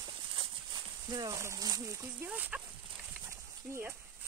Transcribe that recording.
Давай попробуем змейку сделать. Нет.